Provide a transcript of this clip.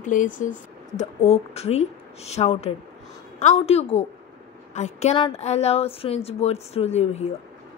Places. The oak tree shouted, "Out you go! I cannot allow strange birds to live here."